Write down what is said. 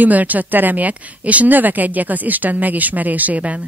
Gyümölcsöt teremjek, és növekedjek az Isten megismerésében.